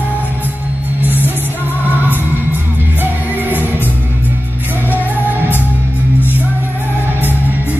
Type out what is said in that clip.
Sister, hey, come here, try it.